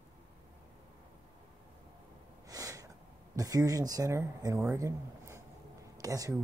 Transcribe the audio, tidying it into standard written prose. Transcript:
The Fusion Center in Oregon. Guess who